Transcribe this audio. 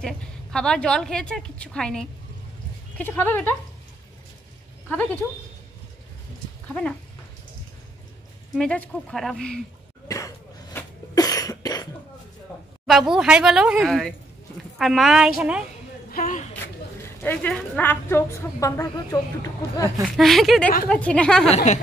খাবার জল খেয়েছে, আর কিচ্ছু খায়নি। কিছু খাবে বেটা? খাবে কিছু? খাবে না, মেজাজ খুব খারাপ। বাবু হাই বলো। আর মা এখানে। এই যে নাক চোখ সব বাঁধা, চোখ দুটো কোথায় কেউ দেখতে পাচ্ছি না।